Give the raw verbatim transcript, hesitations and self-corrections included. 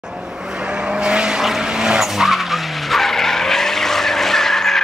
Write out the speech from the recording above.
(no speech)